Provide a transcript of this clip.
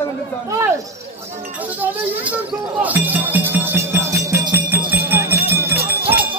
வேண்டும் சாமி.